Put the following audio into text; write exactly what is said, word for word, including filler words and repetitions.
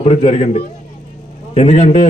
అభివృద్ధి జరిగింది. ఎందుకంటే.